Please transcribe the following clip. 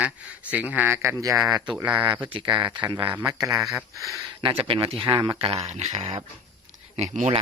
สิงหากันยาตุลาพฤศจิกาธันวามกราครับ น่าจะเป็นวันที่ 5 มกรานะครับ นี่มูล